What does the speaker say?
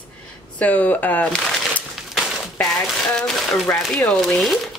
So, bag of ravioli.